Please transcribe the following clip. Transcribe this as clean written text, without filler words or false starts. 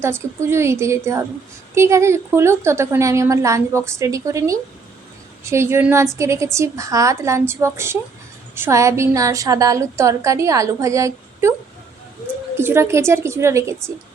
আজকে পুজো দিতে যেতে হবে। ঠিক আছে, খুলুক, ততক্ষণে আমি আমার lunch box ready করে নিই। সেই জন্য আজকে রেখেছি ভাত লাঞ্চ বক্সে, সয়াবিন আর সাদা আলুর তরকারি, আলু ভাজা একটু, কিছুটা খেয়েছি আর কিছুটা রেখেছি।